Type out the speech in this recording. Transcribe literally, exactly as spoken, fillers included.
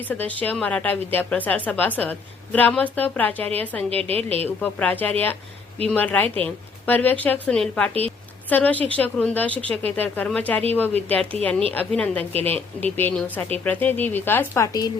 सदस्य, मराठा विद्याप्रसार सभासद, ग्रामस्थ, प्राचार्य संजय डेरले, उपप्राचार्य विमल रायते, पर्यवेक्षक सुनील पाटील, सर्व शिक्षक वृंद, शिक्षकेतर कर्मचारी व विद्यार्थी यांनी अभिनंदन केले. डीपीए न्यूजसाठी प्रतिनिधी विकास पाटील.